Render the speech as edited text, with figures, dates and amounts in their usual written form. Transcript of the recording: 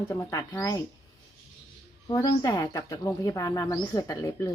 จะมาตัดให้ เพราะว่าตั้งแต่กลับจากโรงพยาบาลมามันไม่เคยตัดเล็บเล